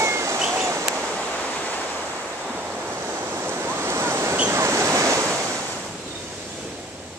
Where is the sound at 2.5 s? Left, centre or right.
Right.